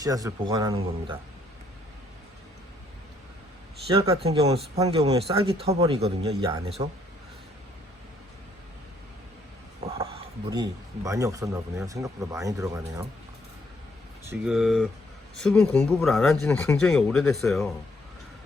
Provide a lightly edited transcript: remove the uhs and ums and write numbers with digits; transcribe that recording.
씨앗을 보관하는 겁니다. 씨앗 같은 경우는 습한 경우에 싹이 터버리거든요. 이 안에서. 와, 물이 많이 없었나 보네요. 생각보다 많이 들어가네요. 지금 수분 공급을 안 한 지는 굉장히 오래됐어요.